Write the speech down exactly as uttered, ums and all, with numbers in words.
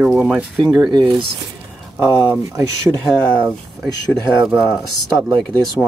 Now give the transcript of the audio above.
Where my finger is, um, I should have I should have a stud like this one.